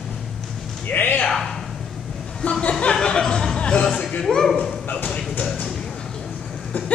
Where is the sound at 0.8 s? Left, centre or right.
Left.